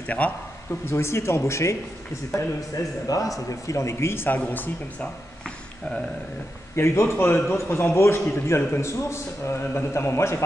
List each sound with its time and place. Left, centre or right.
0.0 s speech: left
0.8 s a man's voice: left
2.3 s a man's voice: left
4.4 s speech: left
6.7 s a man's voice: left